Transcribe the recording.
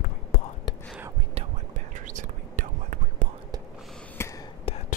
We want. We know what matters and we know what we want. That's